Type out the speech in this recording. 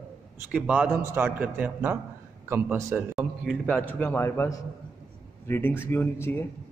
उसके बाद हम स्टार्ट करते हैं अपना कंपास सर्वे। हम फील्ड पे आ चुके हैं, हमारे पास रीडिंग्स भी होनी चाहिए।